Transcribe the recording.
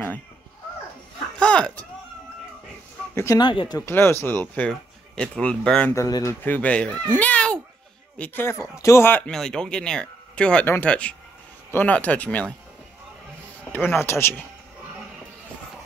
Millie? Hot! You cannot get too close, little Pooh. It will burn the little Pooh Bear. No! Be careful. Too hot, Millie. Don't get near it. Too hot. Don't touch. Do not touch, Millie. Do not touch it.